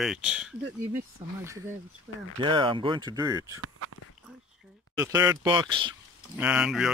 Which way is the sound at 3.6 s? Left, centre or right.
Right.